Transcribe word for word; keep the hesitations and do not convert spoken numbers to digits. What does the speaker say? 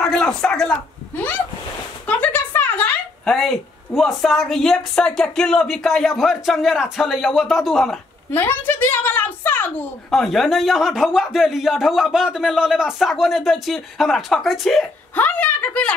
साग लाओ, साग लाओ। हम्म कथी के साग है? है वो साग एक सौ के किलो बिकाइया, भर चंगेरा छलैया, वो दऽ दू हमरा। नहीं हम छी दिया वाला साग। आ ये नहीं, यहाँ ढौआ देली, ढौआ बाद में लऽ लेबा, सागो नहि दै छी, हमरा ठकै छी। हम यहाँ के कैला।